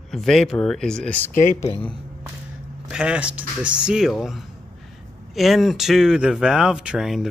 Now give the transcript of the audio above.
Vapor is escaping past the seal into the Valvetrain. The